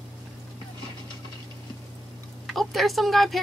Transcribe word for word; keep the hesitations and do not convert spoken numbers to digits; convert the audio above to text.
Oh, there's some guy.